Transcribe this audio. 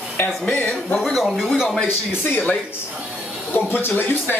As men, what we're gonna do, we're gonna make sure you see it, ladies. We're gonna put you stand.